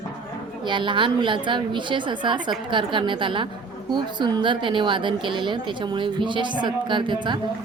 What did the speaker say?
या लहान मुलाचा विशेष असा सत्कार करण्यात आला. खूप सुंदर त्याने वादन केलेलं आहे, त्याच्यामुळे विशेष सत्कार त्याचा.